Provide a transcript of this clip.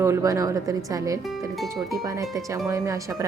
Role बनवलं तरी चालेल. तरी ती छोटी पानं आहेत, त्याच्यामुळे मी अशा.